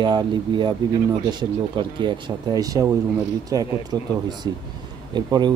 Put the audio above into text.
Libya বিভিন্ন দেশের লোক আর কি একসাথে আইসা ওই রুমের ভিতরে একত্রিত হয়েছি। এরপরে।